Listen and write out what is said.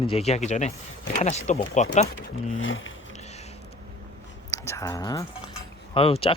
얘기하기 전에 하나씩 또 먹고 할까? 자, 아유.